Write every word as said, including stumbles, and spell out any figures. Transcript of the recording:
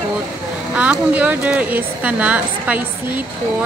Ang akong gi-order is kana spicy pork.